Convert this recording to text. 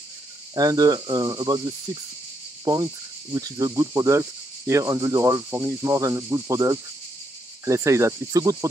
And about the 6 point, which is a good product here on Builderall, for me it's more than a good product. Let's say that it's a good product.